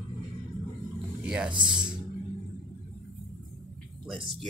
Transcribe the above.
Yes. Let's get.